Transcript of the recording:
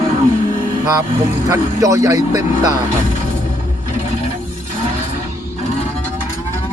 ภาพคมชัดจอใหญ่เต็มตาครับ